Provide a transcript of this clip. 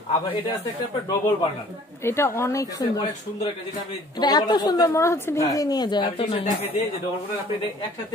আবার এটা আছে একটা আপনার ডবল বার্নার। এটা অনেক সুন্দর, অনেক সুন্দর একটা জিনিস। আমি এটা এত সুন্দর মনে হচ্ছে নিজে নিয়ে যায়, এত নাইস। দেখাই দিই যে ডবল বার্নার আপনি এটা একসাথে।